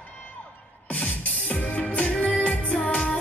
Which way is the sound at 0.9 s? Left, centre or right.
Left.